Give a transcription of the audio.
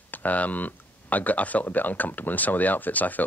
I felt a bit uncomfortable in some of the outfits I felt.